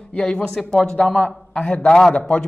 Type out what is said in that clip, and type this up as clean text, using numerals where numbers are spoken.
E aí você pode dar uma arredada, pode